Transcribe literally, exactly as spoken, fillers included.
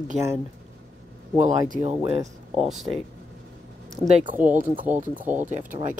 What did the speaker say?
Again will I deal with Allstate. They called and called and called after I